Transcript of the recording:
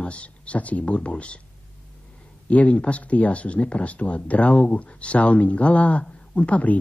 Sacīja burbulis. Ieviņa paskatījās uz neparasto draugu salmiņu galā un pabrīnījās.